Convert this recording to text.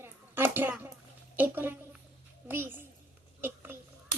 18, 19, 20, 21.